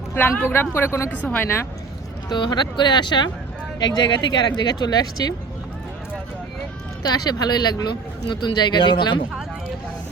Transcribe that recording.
Plan programme করে কোনো কিছু হয় না, তো হঠাৎ করে আসা, এক জায়গা থেকে আর এক জায়গায় চলে আসছি। তো আসে ভালোই লাগলো, নতুন জায়গা দেখলাম।